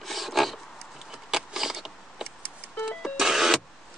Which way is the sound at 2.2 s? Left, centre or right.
Centre.